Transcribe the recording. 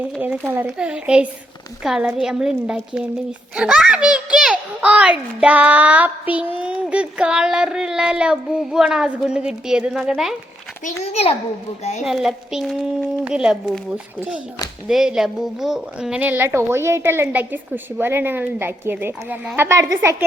ഏത് colour guys? Colour നമ്മൾ ഉണ്ടാക്കിയതിന്റെ mistake. അടാ, പിങ്ക് കളറുള്ള ലബൂബു ആണ് ഹസ്ബൻഡ് കിട്ടിയത്. നോക്കട്ടെ. Pink Labubu guys. നല്ല pink Labubu squishy. ഇത് ലബൂബു അങ്ങനെയല്ല, ടോയ് ആയിട്ടല്ല ഉണ്ടാക്കിയ, സ്കുഷി പോലെയാണ് ഞങ്ങൾ ഉണ്ടാക്കിയത്. അതന്നെ. അപ്പൊ അടുത്ത സെക്കൻഡ്.